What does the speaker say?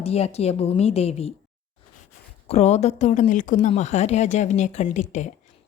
മതിയാക്കിയ ഭൂമിദേവി ക്രോധത്തോടെ നിൽക്കുന്ന മഹാരാജാവിനെ കണ്ടിട്ട്.